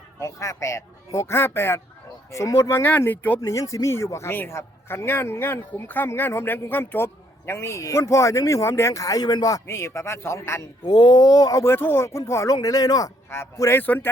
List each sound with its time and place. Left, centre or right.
0.2 s speech: left
3.4 s speech: left
9.6 s speech: left
10.8 s speech: left
11.6 s speech: left
12.6 s speech: left
13.3 s speech: left